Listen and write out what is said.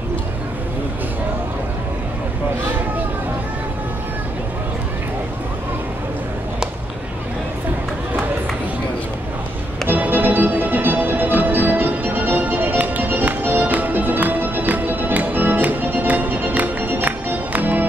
(no speech)